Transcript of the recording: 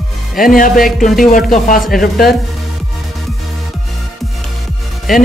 And यहाँ पे एक 20 वाट का fast adapter. And.